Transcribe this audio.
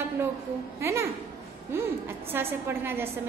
आप लोग को, है ना। अच्छा से पढ़ना, जैसे।